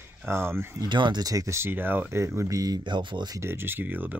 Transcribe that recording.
You don't have to take the seat out. It would be helpful if you did, just give you a little bit